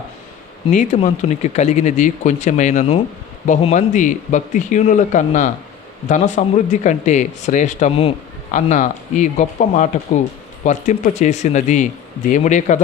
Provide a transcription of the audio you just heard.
నీతిమంతునికి కలిగినది కొంచెమైనను బహుమంది భక్తిహీనుల కన్నా ధన సమృద్ధి కంటే శ్రేష్టము అన్న ఈ గొప్ప మాటకు వర్తింపచేసినది దేవుడే కదా.